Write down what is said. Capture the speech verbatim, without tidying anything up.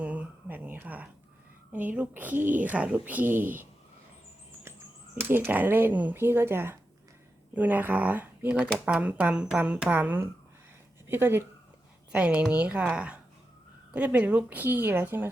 แบบนี้ค่ะ อันนี้รูปขี้ค่ะ รูปขี้ วิธีการเล่นพี่ก็จะ ดูนะคะ พี่ก็จะปั๊มปั๊มปั๊มปั๊ม พี่ก็จะ ใส่ในนี้ค่ะ ก็จะเป็นรูปขี้แล้วใช่ไหม